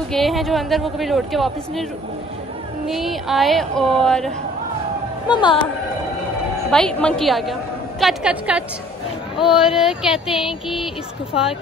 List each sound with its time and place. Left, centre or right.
0.1 s speech: centre
2.9 s speech: centre
5.3 s speech: centre
6.7 s speech: centre